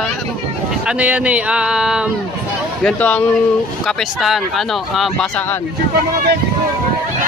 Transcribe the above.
Ano yan eh, ganito ang kapestan, ano, basaan.